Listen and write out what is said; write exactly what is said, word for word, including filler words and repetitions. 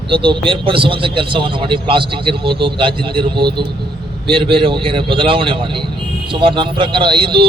ಇವತ್ತು ಬೇರ್ಪಡಿಸುವಂಥ ಕೆಲಸವನ್ನು ಮಾಡಿ, ಪ್ಲಾಸ್ಟಿಕ್ ಇರ್ಬೋದು, ಗಾಜಿಂದಿರ್ಬೋದು, ಬೇರೆ ಬೇರೆ ವಗೇರೆ ಬದಲಾವಣೆ ಮಾಡಿ ಸುಮಾರು ನನ್ನ ಪ್ರಕಾರ ಐದು.